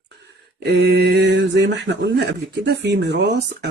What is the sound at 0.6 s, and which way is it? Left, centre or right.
Speech, right.